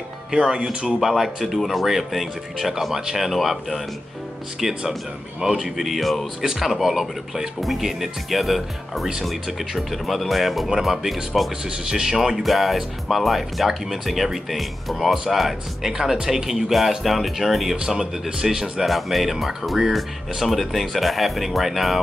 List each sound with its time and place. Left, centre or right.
0.3 s speech: centre
1.0 s speech: centre
12.4 s speech: centre
17.8 s speech: centre
18.8 s speech: centre